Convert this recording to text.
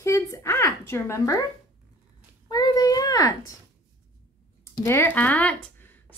kids at? Do you remember? Where are they at? They're at